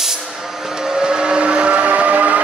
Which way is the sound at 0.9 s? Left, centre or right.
Centre.